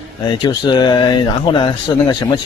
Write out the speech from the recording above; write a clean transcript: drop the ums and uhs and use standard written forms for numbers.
就是然后呢是那个什么。